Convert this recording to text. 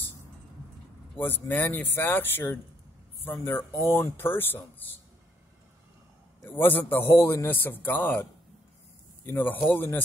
Was manufactured from their own persons. It wasn't the holiness of God. You know, the holiness